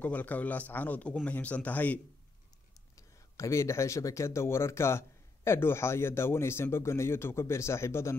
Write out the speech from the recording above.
Gobolka Laascaanood ugu muhiimsan tahay. Qaybihii dhexe shabakada wararka ee Dhuuxa ayaa daawanaysan bogana YouTube ka beer saaxiibada.